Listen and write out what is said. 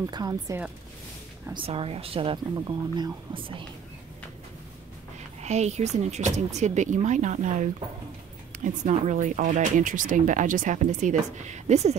Concept. I'm sorry, I'll shut up. I'm gonna go on now. Let's see. Hey, here's an interesting tidbit you might not know. It's not really all that interesting, but I just happened to see this. This is